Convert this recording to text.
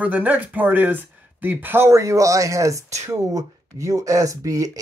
For the next part is the POWRUI has two USB-A